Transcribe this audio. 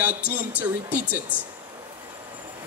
Are doomed to repeat it.